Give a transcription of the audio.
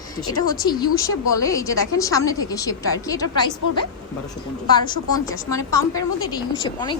এটা হচ্ছে you shape বলে, এই যে দেখেন সামনে থেকে শেপটা আর কি। এটার প্রাইস পড়বে 1250। 1250, মানে পাম্পের মধ্যে এটা you shape অনেক।